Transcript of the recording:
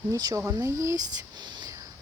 Нічого не їсть.